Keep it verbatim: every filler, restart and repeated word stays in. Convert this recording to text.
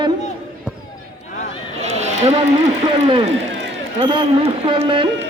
এবং মিস করলেন এবং মিস করলেন।